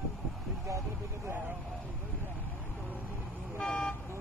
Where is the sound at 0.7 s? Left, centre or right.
Right.